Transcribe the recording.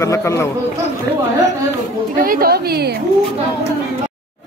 Kan la kal lo. Ka ei tawh ami?